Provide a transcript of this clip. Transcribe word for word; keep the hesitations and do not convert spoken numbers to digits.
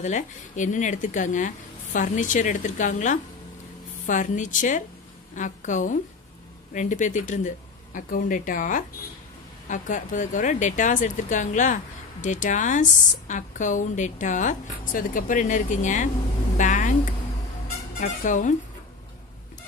அதில் என்னென்ன எடுத்திருக்காங்க? ஃபர்னிச்சர் எடுத்திருக்காங்களா? ஃபர்னிச்சர் அக்கவுண்ட் ரெண்டு பேர்த்திட்டு இருந்து அக்கவுண்ட் டெட்டார் அக்கா. அதுக்கப்புறம் debtors எடுத்திருக்காங்களா? Debtors account debtor. So அதுக்கப்புறம் என்ன இருக்குங்க? Bank account.